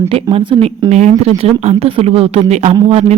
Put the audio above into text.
ఉంటే మనసుని నియంత్రించడం అంత సులువు అవుతుంది. అమ్మవారిని.